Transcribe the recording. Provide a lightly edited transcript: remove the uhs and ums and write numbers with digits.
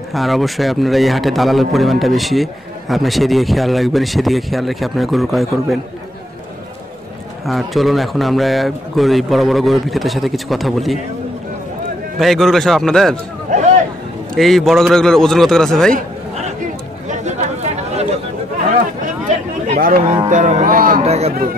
আর অবশ্যই আপনারা এই হাটে দালালের পরিমাণটা বেশি, আপনার সেদিকে খেয়াল রাখবেন, সেদিকে খেয়াল রেখে আপনারা গরু ক্রয় করবেন। আর চলুন এখন আমরা গরু, বড় বড় গরু বিক্রেতার সাথে কিছু কথা বলি। ভাই, এই গরুগুলো সব আপনাদের? এই বড় গরুগুলোর ওজন কত করে আছে ভাই? 12 মণ, 13 মণ, এক একটা এক।